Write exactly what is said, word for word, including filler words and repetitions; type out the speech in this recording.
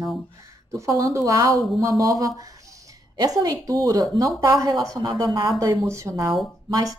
Não. Tô falando algo, uma nova... Essa leitura não tá relacionada a nada emocional, mas